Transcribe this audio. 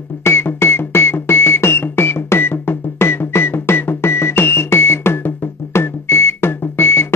(no speech)